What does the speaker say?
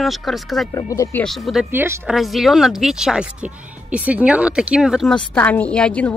Немножко рассказать про Будапешт. Будапешт разделен на две части и соединен вот такими вот мостами. И один